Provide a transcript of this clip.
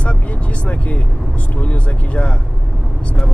Sabia disso, né? Que os túneis aqui já estavam.